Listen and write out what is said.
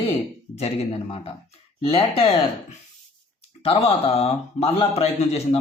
జరిగిందనమాట. లేటర్, తర్వాత మరలా ప్రయత్నం చేసింది.